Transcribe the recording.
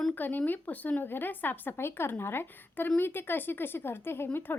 कणी मी पुसून वगैरे साफसफाई करणार आहे. तर मी ते कशी कशी करते हे मी थोडं.